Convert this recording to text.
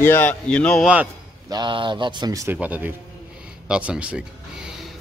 Yeah, you know what? That's a mistake what I did. That's a mistake.